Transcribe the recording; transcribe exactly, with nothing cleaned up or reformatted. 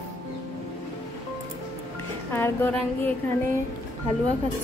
আর গৌরাঙ্গি এখানে হালুয়া খাচ্ছে।